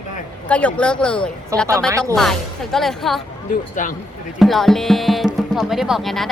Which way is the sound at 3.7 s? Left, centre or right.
Left.